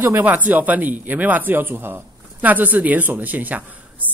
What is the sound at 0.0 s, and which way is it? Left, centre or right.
Speech, right.